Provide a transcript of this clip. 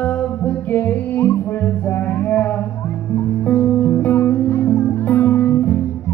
Of the gay friends I have.